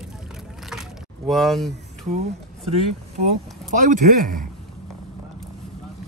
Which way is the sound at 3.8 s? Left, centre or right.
Right.